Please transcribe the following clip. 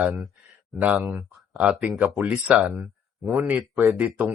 Ng ating kapulisan, ngunit pwede itong